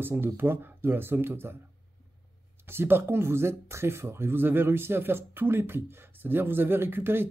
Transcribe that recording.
62 points de la somme totale. Si par contre vous êtes très fort et vous avez réussi à faire tous les plis, c'est-à-dire vous avez récupéré